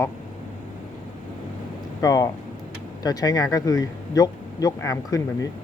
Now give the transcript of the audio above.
ก็ จะใช้งานก็คือยก arm ขึ้นแบบนี้